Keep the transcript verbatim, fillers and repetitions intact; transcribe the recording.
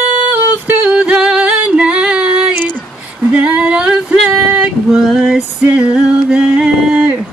Through the night that our flag was still there.